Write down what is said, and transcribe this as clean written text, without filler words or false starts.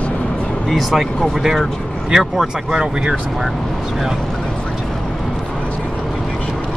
He's like over there. The airport's like right over here somewhere. Yeah.